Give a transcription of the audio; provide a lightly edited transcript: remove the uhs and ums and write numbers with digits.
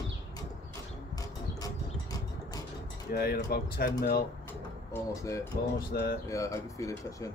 Yeah, you're about 10 mil. Almost there. Almost there. Yeah, I can feel it touching.